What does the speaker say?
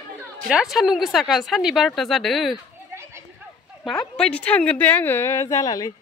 बिराद सान्दुं गोसाखा, साननि 12था जादों। माबायदि थांगोन दे आङो, जालालै।